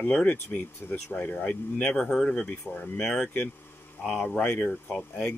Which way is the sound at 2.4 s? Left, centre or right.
Left.